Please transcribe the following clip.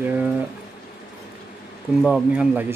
Kunba apni khan lagi.